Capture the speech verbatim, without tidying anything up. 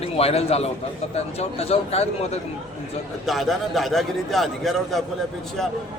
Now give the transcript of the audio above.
Viral झाला होता, तर त्यांच्यावर त्याच्यावर काय मत आहे तुम- तुमचं? दादानं दादागिरी त्या अधिकारावर दाखवल्यापेक्षा.